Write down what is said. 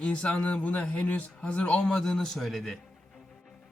İnsanlığın buna henüz hazır olmadığını söyledi.